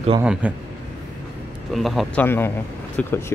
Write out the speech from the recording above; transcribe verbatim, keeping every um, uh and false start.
个真的好赞哦，只可惜。